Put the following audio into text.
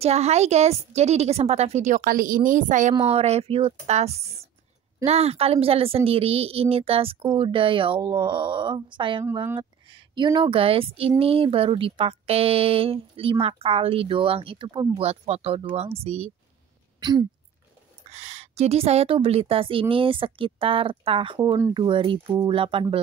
Ya, hai guys, jadi di kesempatan video kali ini saya mau review tas. Nah, kalian bisa lihat sendiri, ini tas kuda, ya Allah, sayang banget. You know guys, ini baru dipakai 5 kali doang, itu pun buat foto doang sih. Jadi saya tuh beli tas ini sekitar tahun 2018.